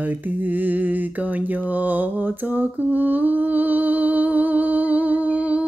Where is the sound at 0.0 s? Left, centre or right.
Right.